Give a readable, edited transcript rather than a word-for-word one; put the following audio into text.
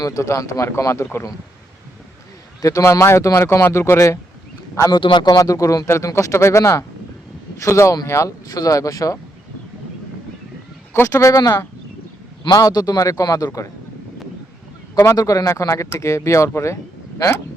তো তখন তোমার কমা দূর করুম। তে তোমার মায়ও তোমার কমা দূর করে, আমিও তোমার কমা দূর করুম, তাহলে তুমি কষ্ট পাইবে না? সোজা ওম হিয়াল, সোজা হয়ে বসো, কষ্ট পাইবে না? মাও তো তোমারে কমা দূর করে, কমা দূর করে না এখন আগের থেকে বিয়ে হওয়ার পরে? হ্যাঁ।